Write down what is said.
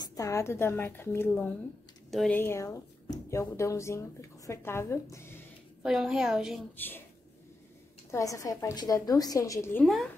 Estado da marca Milon. Adorei ela. De algodãozinho, bem confortável. Foi R$1, gente. Então essa foi a parte da Dulce Angelina.